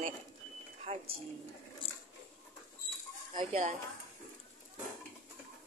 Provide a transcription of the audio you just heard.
Naik haji. Ayo jalan.